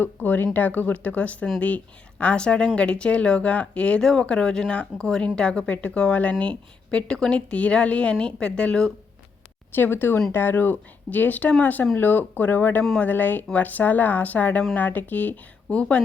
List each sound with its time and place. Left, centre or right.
0.0 s a woman's voice: left; by 8.9 s centre
9.7 s a woman's voice: left
15.7 s a woman's voice: left